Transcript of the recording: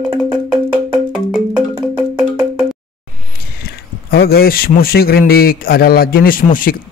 Halo guys, musik rindik adalah jenis musik